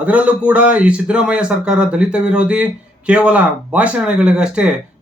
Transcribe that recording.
ಅದರಲ್ಲೂ ಕೂಡ ಈ ಸಿದ್ದರಾಮಯ್ಯ ಸರ್ಕಾರ ದಲಿತ ವಿರೋಧಿ, ಕೇವಲ ಭಾಷಣಗಳಿಗಷ್ಟೇ.